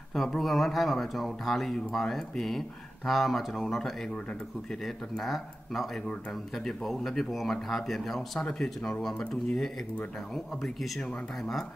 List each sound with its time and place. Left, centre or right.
0.1 s speech: centre
5.2 s speech: centre
10.3 s speech: centre